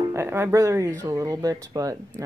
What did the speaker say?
My brother used a little bit, but